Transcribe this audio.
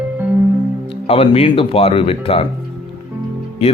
அவன் மீண்டும் பார்வை பெற்றான்.